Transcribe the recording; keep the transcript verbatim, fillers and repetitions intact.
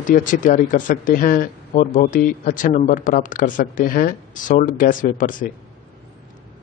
ही अच्छी तैयारी कर सकते हैं और बहुत ही अच्छे नंबर प्राप्त कर सकते हैं solid gas vapour से।